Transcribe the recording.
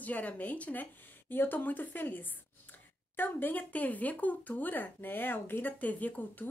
Diariamente, né? E eu tô muito feliz. Também a TV Cultura, né? Alguém da TV Cultura.